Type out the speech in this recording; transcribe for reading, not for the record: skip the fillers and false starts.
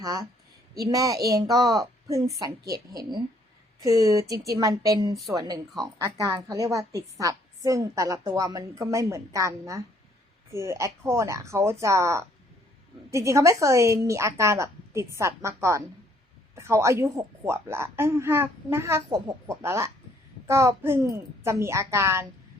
คะ อีแม่เองก็เพิ่งสังเกตเห็น คือจริงๆมันเป็นส่วนหนึ่งของอาการเขาเรียกว่าติดสัด ซึ่งแต่ละตัวมันก็ไม่เหมือนกันนะ คือแอคโคเนี่ยเขาจะ จริงๆเขาไม่เคยมีอาการแบบติดสัดมาก่อน เขาอายุ6 ขวบแล้วเอ้ยห้านะ5 ขวบ6 ขวบแล้วล่ะ ก็เพิ่งจะมีอาการ